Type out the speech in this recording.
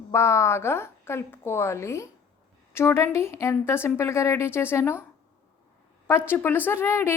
బాగా కలుపుకోవాలి. చూడండి ఎంత సింపుల్గా రెడీ చేశానో. పచ్చి పులుసు రెడీ.